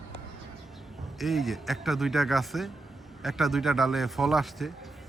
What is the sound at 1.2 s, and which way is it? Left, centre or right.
Speech, centre.